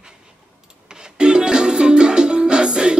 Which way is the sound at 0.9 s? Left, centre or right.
Centre.